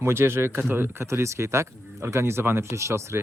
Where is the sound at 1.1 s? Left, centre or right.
Right.